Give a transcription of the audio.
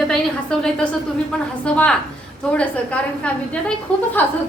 ताईने हसवलंय तसं तुम्ही पण हसवा थोडंसं, कारण का विद्याताई खूपच हसवते.